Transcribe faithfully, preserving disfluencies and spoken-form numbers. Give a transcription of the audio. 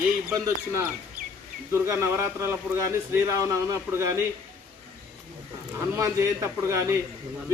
ఏ ఇబ్బంది వచ్చినా దుర్గా నవరాత్రులప్పుడు కానీ, శ్రీరామనవమి అప్పుడు కానీ, హనుమాన్ జయంతి అప్పుడు కానీ.